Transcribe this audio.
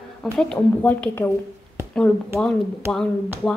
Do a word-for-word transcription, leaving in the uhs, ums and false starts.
En fait, on broie le cacao. On le broie, on le broie, on le broie.